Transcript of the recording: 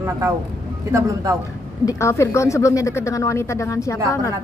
Pernah tahu. Kita belum tahu. Virgoun sebelumnya dekat dengan wanita dengan siapa? Nggak pernah.